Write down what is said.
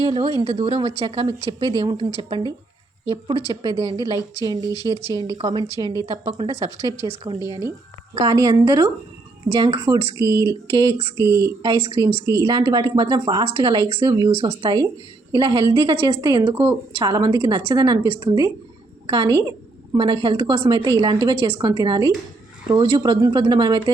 వీడియోలో ఇంత దూరం వచ్చాక మీకు చెప్పేది ఏముంటుంది చెప్పండి? ఎప్పుడు చెప్పేదే అండి, లైక్ చేయండి, షేర్ చేయండి, కామెంట్ చేయండి, తప్పకుండా సబ్స్క్రైబ్ చేసుకోండి అని. కానీ అందరూ జంక్ ఫుడ్స్కి, కేక్స్కి, ఐస్ క్రీమ్స్కి ఇలాంటి వాటికి మాత్రం ఫాస్ట్గా లైక్స్, వ్యూస్ వస్తాయి. ఇలా హెల్తీగా చేస్తే ఎందుకో చాలామందికి నచ్చదని అనిపిస్తుంది. కానీ మన హెల్త్ కోసం అయితే ఇలాంటివే చేసుకొని తినాలి. రోజు ప్రొద్దున ప్రొద్దున మనమైతే.